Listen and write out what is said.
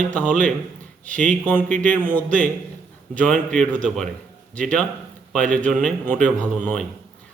তাহলে সেই কনক্রিটের মধ্যে জয়েন্ট ক্রিয়েট হতে পারে, যেটা পাইলের জন্যে মোটেও ভালো নয়।